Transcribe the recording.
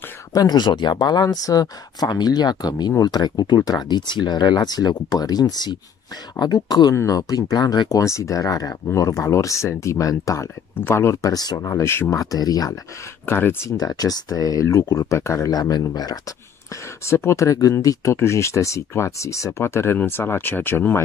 Pentru zodia Balanță, familia, căminul, trecutul, tradițiile, relațiile cu părinții aduc în prim plan reconsiderarea unor valori sentimentale, valori personale și materiale, care țin de aceste lucruri pe care le-am enumerat. Se pot regândi totuși niște situații, se poate renunța la ceea ce nu mai